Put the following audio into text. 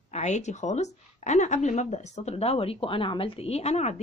عادي خالص. أنا قبل ما ابدا السطر ده اوريكم أنا عملت إيه. أنا عديت.